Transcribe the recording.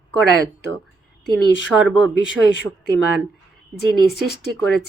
করায়ত্ত। তিনি সর্ববিষয়ে শক্তিমান, যিনি সৃষ্টি করেছেন।